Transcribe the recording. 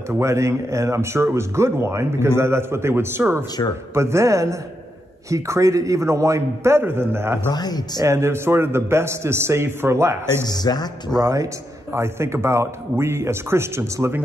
At the wedding, and I'm sure it was good wine because that's what they would serve. Sure. But then he created even a wine better than that. Right. And it's sort of the best is saved for last. Exactly. Right? I think about we as Christians living